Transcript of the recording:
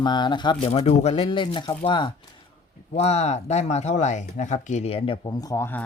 มานะครับ เดี๋ยวมาดูกันเล่นๆนะครับว่าได้มาเท่าไหร่นะครับ กี่เหรียญเดี๋ยวผมขอหา